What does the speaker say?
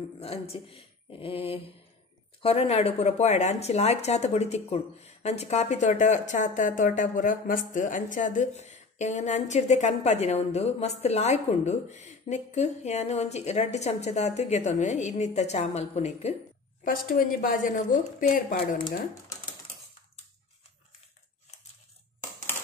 ಅಂಚಿ ಹೊರನಾಡು ಪೂರ ಪೋಯಡ ಅಂಚಿ ಲಾಯ್ಕ್ ಚಾತ ಪೊಡಿ ತಿಕ್ಕೊಂಡು ಅಂಚಿ ಕಾಪಿ ತೋಟ ಚಾತ ತೋಟ ಪೂರ ಮಸ್ತ್ ಅಂಚಾದು ಏನ ಅಂಚಿರ್ದೆ ಕನ್ಪಾದಿನ ಒಂದು ಮಸ್ತ್ ಲಾಯ್ಕುಂಡು. ನೆಕ್ ಯಾನು ಒಂಜಿ 2 ಚಮಚದಾತು ಗೆತೊನ್ವೆ ಇನ್ನಿತ್ತ ಚಾ ಮಲ್ಪುನೆಕ್. ಫಸ್ಟ್ ಒಂಜಿ ಬಾಜನಗು ಪೇರ್ ಪಾಡೋನ್ಗ.